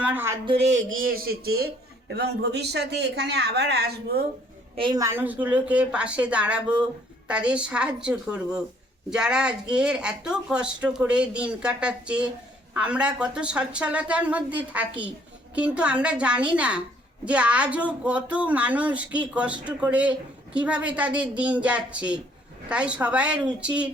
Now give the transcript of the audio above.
আমার হাত ধরে এগিয়ে এসেছে এবং ভবিষ্যতে এখানে আবার আসবো, এই মানুষগুলোকে পাশে দাঁড়াবো, তাদের সাহায্য করব। যারা আজকের এত কষ্ট করে দিন কাটাচ্ছে। আমরা কত সচ্ছলতার মধ্যে থাকি, কিন্তু আমরা জানি না যে আজও কত মানুষ কি কষ্ট করে কিভাবে তাদের দিন যাচ্ছে। তাই সবাইয়ের উচিত।